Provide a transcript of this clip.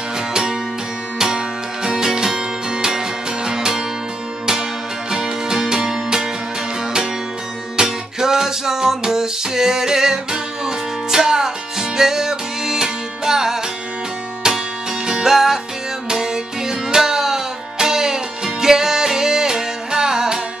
'Cause on the city rooftops there we lie, laughing, making love and getting high.